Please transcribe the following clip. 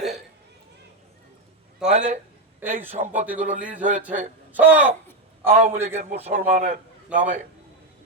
তাহলে এই সম্পত্তিগুলো লিজ হয়েছে সব আওয়ামী লীগের মুসলমানের নামে।